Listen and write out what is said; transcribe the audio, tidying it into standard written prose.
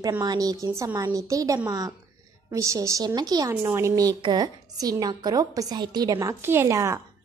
ප්‍රමාණයකින් සමන්විත ඉඩමක්. විශේෂයෙන්ම කියන්න ඕනේ මේක සින්නක්කර ඔප්පු සහිත ඉඩමක් කියලා.